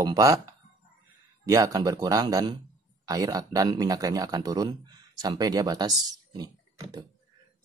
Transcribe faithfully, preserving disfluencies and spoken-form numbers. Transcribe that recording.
Pompa, dia akan berkurang dan air dan minyak remnya akan turun sampai dia batas ini. Gitu.